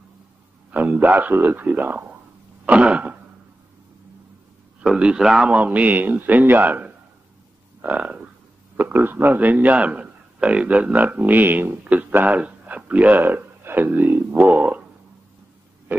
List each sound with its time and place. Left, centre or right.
0.7 s a man's voice: centre
2.6 s throat clearing: centre
4.8 s a man's voice: centre